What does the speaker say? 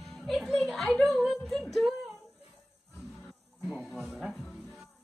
It's like I don't want to do it. Come on, brother.